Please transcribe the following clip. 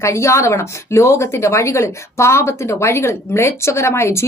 കഴിയാതെ വേണം ലോകത്തിന്റെ വഴികളിൽ, പാപത്തിന്റെ വഴികളിൽ, മ്ലേച്ഛകരമായ